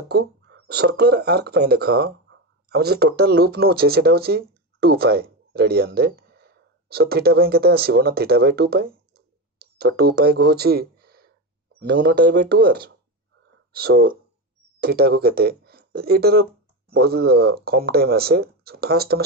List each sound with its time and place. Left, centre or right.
0.1 s speech: right